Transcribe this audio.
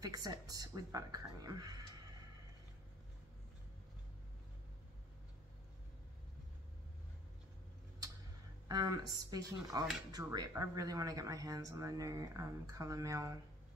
Fix it with buttercream. Speaking of drip, I really want to get my hands on the new Colourmill.